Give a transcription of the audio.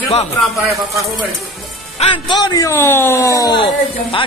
Vamos. Antonio.